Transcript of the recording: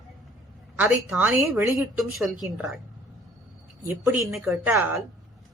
அதை தானே வெளியிட்டும் சொல்கின்றாள். எப்படின்னு கேட்டால்,